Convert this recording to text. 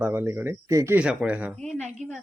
কৰি। কি কি হিচাপ কৰি আছা? এই নাই কিবা।